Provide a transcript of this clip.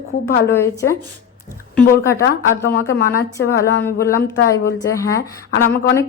খুব ভালো হয়েছে বোরখাটা, আর তোমাকে মানাচ্ছে ভালো। আমি বললাম তাই? বলছে হ্যাঁ। আর আমাকে অনেক।